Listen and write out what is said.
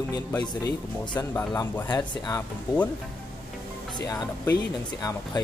មាន3 ស៊េរី promotion បាទ Lambo Head CR9 CR12 និង CR20។